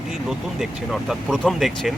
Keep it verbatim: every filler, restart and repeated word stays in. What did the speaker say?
নতুন দেখছেন, অর্থাৎ প্রথম দেখছেন।